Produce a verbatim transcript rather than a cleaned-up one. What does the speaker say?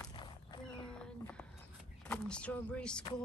Yan. Yung strawberries ko.